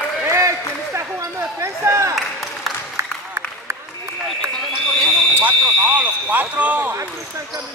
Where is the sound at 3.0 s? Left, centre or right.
Right.